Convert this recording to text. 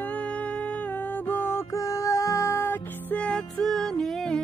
僕は季節に。